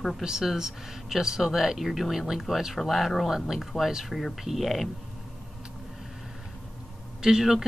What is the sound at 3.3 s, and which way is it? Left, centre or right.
Speech, centre.